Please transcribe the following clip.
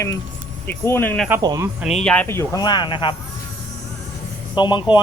อีกคู่หนึ่งนะครับผม อันนี้ย้ายไปอยู่ข้างล่างนะครับ ตรงบังโคลน